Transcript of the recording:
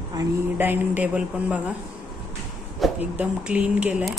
आणि dining table पण बघा एकदम क्लीन केलं आहे.